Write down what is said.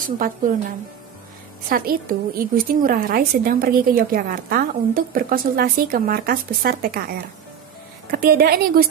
Saat itu, I Gusti Ngurah Rai sedang pergi ke Yogyakarta untuk berkonsultasi ke markas besar TKR. Ketiadaan I Gusti